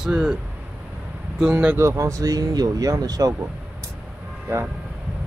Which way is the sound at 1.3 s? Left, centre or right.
Centre.